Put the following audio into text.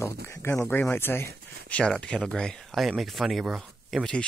Kendall Gray might say. Shout out to Kendall Gray. I ain't making fun of you, bro. Imitation.